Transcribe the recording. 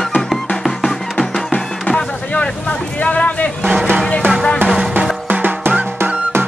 Señores, una agilidad grande, tiene cansancio.